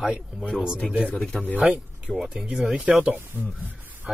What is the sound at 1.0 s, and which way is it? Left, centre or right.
Speech, centre.